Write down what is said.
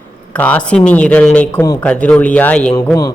காசினி இருள் நீக்கும் கதிரொளியாய் எங்கும்.